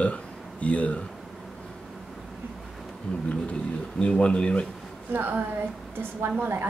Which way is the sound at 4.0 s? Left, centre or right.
Left.